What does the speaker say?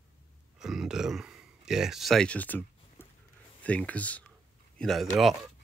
And yeah, say just a thing, because, you know, there are.